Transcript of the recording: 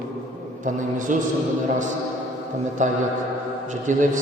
Паном Ісусом, бо не раз пам'ятаю, як вже ділився.